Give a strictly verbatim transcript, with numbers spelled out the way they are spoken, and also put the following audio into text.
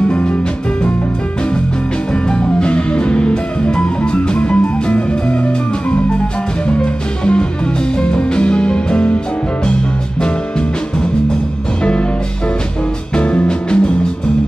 (no speech)